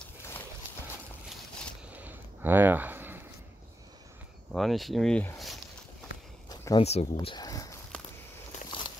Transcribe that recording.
Naja, war nicht irgendwie ganz so gut.